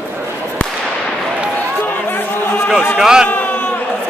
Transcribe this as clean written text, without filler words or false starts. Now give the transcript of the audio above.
Let's go, Scott.